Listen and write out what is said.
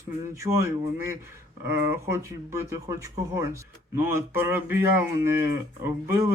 Нічого, і вони хочуть бити хоч когось. Ну от Парубія вони вбили.